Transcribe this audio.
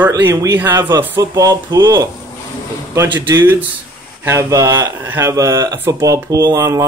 Shortly, and we have a football pool. A bunch of dudes have a football pool online.